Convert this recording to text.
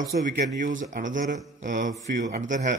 Also we can use another